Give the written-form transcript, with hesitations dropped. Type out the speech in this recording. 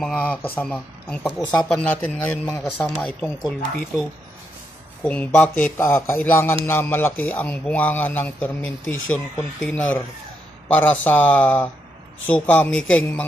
Mga kasama. Ang pag-usapan natin ngayon, mga kasama, ay tungkol dito kung bakit kailangan na malaki ang bunganga ng fermentation container para sa suka making.